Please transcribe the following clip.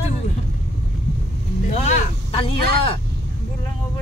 Na, tani ya.